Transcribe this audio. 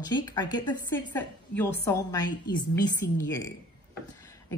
I get the sense that your soulmate is missing you.